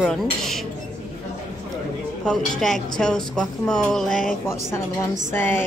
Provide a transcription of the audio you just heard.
Brunch. Poached egg, toast, guacamole. What's that other one say?